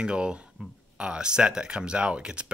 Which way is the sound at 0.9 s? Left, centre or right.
Centre.